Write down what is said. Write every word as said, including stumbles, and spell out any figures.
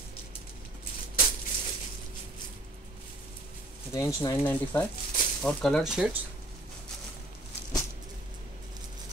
Range nine ninety five और colour shades.